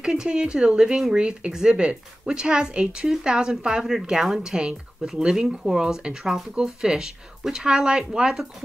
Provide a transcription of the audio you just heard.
Continue to the Living Reef exhibit, which has a 2,500 gallon tank with living corals and tropical fish, which highlight why the